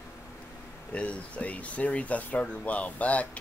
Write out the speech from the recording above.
Is a series I started a while back.